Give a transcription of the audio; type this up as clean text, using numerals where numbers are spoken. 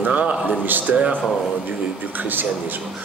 On a les mystères du christianisme.